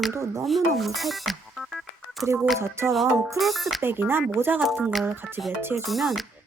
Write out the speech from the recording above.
도 너무너무 찰떡. 그리고 저처럼 크로스백이나 모자 같은 걸 같이 매치해주면.